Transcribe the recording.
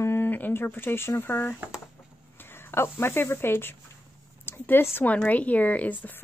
Interpretation of her. Oh, my favorite page. This one right here is the